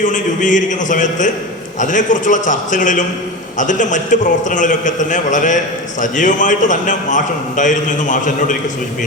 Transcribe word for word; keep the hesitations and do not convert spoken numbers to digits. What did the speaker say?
Union രൂപീകരിക്കുന്ന സമയത്ത് അതിനെക്കുറിച്ചുള്ള ചർച്ചകളിലും അതിന്റെ മറ്റ് പ്രവർത്തനങ്ങളിലൊക്കെ തന്നെ വളരെ സജീവമായിട്ട് തന്നെ മാഷ് ഉണ്ടായിരുന്നു എന്ന് മാഷ് എന്നോട് ഒരിക്കൽ സൂചിപ്പിക്കുന്നു.